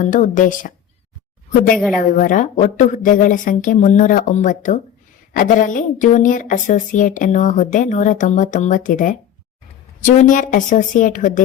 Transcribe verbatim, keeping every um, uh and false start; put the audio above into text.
ಒಂದು ಉದ್ದೇಶ. ಹುದ್ದೆಗಳ ವಿವರ: ಒಟ್ಟು ಹುದ್ದೆಗಳ ಸಂಖ್ಯೆ ಮುನ್ನೂರ ಒಂಬತ್ತು. ಅದರಲ್ಲಿ ಜೂನಿಯರ್ ಅಸೋಸಿಯೇಟ್ ಎನ್ನುವ ಹುದ್ದೆ ನೂರ ತೊಂಬತ್ತೊಂಬತ್ತಿದೆ. ಜೂನಿಯರ್ ಅಸೋಸಿಯೇಟ್ ಹುದ್ದೆ.